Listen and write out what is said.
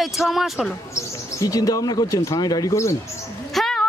এই 6 মাস হলো। কি চিন্তা ভাবনা করছেন, থানায় ডায়েরি করবেন? হ্যাঁ।